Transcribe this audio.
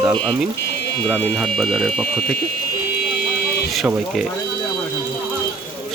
আল আমিন গ্রামীণ হাট বাজারের পক্ষ থেকে সবাইকে।